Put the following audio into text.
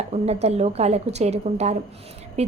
ఉన్నత లోకాలకు చేరుకుంటారు.